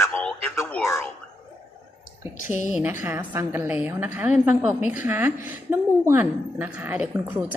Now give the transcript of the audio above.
Animal in the world. โอเคนะคะฟังกันแล้วนะคะเรียนฟังออกไหมคะ Number one นะคะ เดี๋ยวคุณครูจะ